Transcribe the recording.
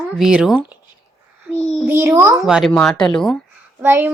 వీరు వీరు వారి మాటలు. వారి.